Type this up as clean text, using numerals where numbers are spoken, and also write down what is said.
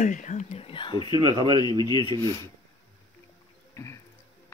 Öksürme, kameracı video çekiyorsun.